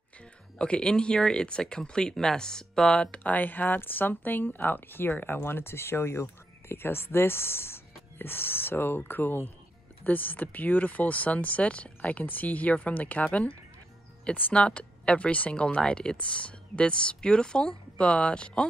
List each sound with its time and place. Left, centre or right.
0.6 s speech: centre